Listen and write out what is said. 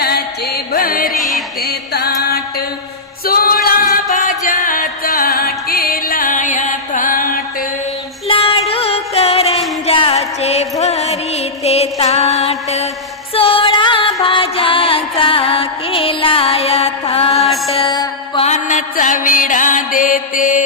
चे भरीते ताट, 16 भाज्याचा केला या थाट. लाडू करंजाचे भरीते ताट, 16 भाज्यांचा केला या थाट. पानाचा विडा देते.